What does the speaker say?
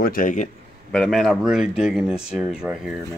We'll take it. But man, I'm really digging this series right here, man.